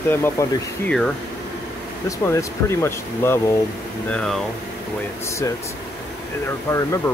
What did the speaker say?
Them up under here. This one is pretty much leveled now, the way it sits. And if I remember